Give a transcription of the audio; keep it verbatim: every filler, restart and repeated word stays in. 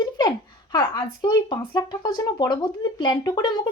Plan. আর আজকে ওই পাঁচ লাখ টাকার জন্য বড় বৌদির প্ল্যানটা করে মুখে।